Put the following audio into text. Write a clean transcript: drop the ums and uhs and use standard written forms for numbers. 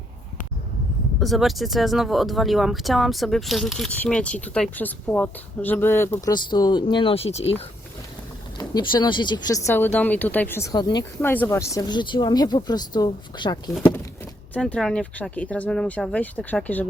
Zobaczcie, co ja znowu odwaliłam. Chciałam sobie przerzucić śmieci tutaj przez płot, żeby po prostu nie nosić ich. Nie przenosić ich przez cały dom i tutaj przez chodnik. No i zobaczcie, wrzuciłam je po prostu w krzaki. Centralnie w krzaki. I teraz będę musiała wejść w te krzaki, żeby